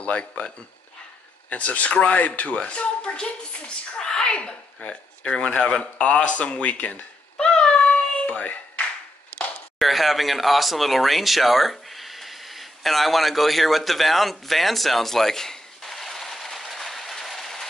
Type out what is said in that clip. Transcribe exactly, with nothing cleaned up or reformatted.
Like button. And subscribe to us. Don't forget to subscribe. All right. Everyone have an awesome weekend. Bye. Bye. We're having an awesome little rain shower, and I want to go hear what the van, van sounds like.